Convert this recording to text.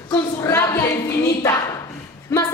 Con su rabia infinita. Mas